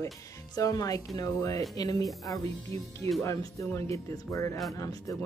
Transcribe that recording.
So I'm like, you know what, enemy, I rebuke you. I'm still going to get this word out, and I'm still